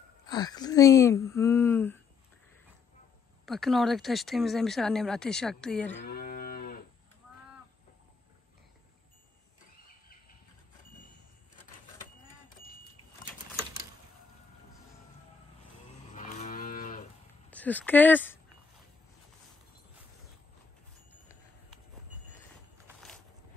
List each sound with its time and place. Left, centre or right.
0.3 s speech: centre
3.4 s speech: centre
5.9 s cattle: left
16.1 s moo: centre
17.5 s speech: centre